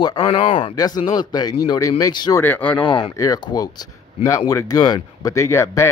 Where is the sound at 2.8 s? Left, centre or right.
Left.